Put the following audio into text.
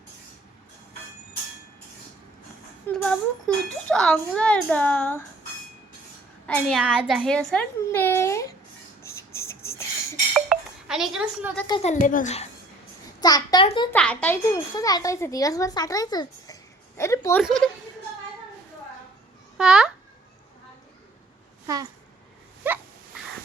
बाबू खूप चांगला आहे ना. आणि आज आहे संडे. आणि इकडे स्नोचं काय चाललंय बघा. चाटायचं चाटायचं, नुसतं चाटायचं, दिवसभर चाटायचं. अरे पोरस. हा हा.